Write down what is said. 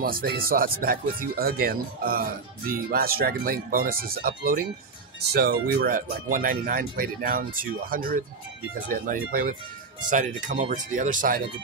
Las Vegas Slots back with you again. The last DragonLink bonus is uploading. So we were at like 199, played it down to 100 because we had money to play with. Decided to come over to the other side of the